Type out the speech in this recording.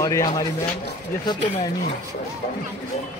और ये हमारी मैम, ये सब तो मैम ही है।